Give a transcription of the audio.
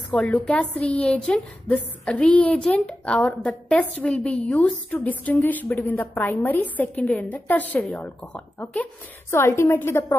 Called Lucas reagent. This reagent or the test will be used to distinguish between the primary, secondary and the tertiary alcohol. Okay, so ultimately the